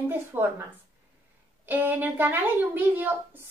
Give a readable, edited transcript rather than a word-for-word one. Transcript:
Formas. En el canal hay un vídeo.